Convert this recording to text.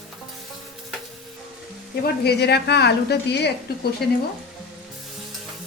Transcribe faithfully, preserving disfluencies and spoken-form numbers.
এবার ভেজে রাখা আলুটা দিয়ে একটু কষে নেব।